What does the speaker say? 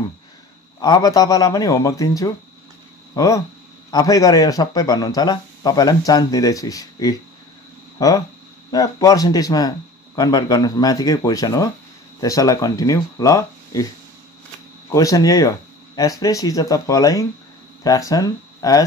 अब तपाईँलाई पनि होमवर्क दिन्छु हो, आफै गरेर सबै भन्नुहुन्छ होला, तपाईँलाई पनि चान्स दिँदैछु हो। पर्सेन्टेजमा कन्भर्ट गर्नुहोस्, माथिकै क्वेसन हो, त्यसैलाई कन्टिन्यू। ल, क्वेसन यही हो, express each of the following fraction as।